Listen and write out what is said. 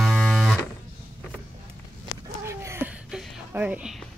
Alright.